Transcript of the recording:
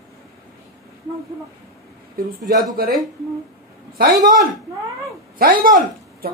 नहीं। फिर उसको जादू करे? सही बोल, सही बोल।